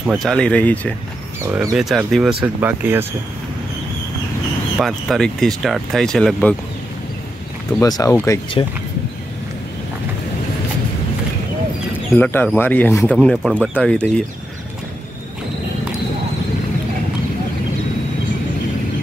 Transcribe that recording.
માં ચાલી રહી છે. હવે 2-4 દિવસ જ બાકી હશે. 5 તારીખથી સ્ટાર્ટ થાય છે લગભગ. તો બસ આવું કંઈક છે. લટાર મારીએ અને તમને પણ બતાવી દઈએ.